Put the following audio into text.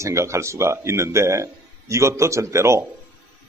생각할 수가 있는데 이것도 절대로.